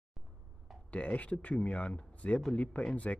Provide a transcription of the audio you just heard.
Der echte Thymian, sehr beliebt bei Insekten.